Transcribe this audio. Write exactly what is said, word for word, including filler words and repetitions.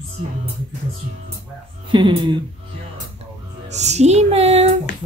Sima.